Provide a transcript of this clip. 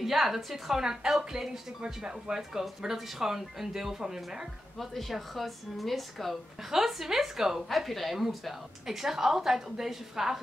Ja, dat zit gewoon aan elk kledingstuk wat je bij Off-White koopt. Maar dat is gewoon een deel van hun merk. Wat is jouw grootste miskoop? Mijn grootste miskoop? Heb je er een? Moet wel. Ik zeg altijd op deze vraag.